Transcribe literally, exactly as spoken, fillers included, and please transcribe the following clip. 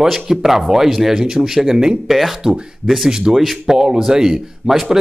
Lógico que para voz, né, a gente não chega nem perto desses dois polos aí. Mas, por